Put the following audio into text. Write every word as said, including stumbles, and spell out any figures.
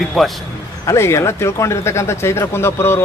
Big boss. ಅಲ್ಲ, ಈಗ ಎಲ್ಲ ತಿಳ್ಕೊಂಡಿರ್ತಕ್ಕಂಥ ಚೈತ್ರ ಕುಂದಾಪುರ ಅವರು.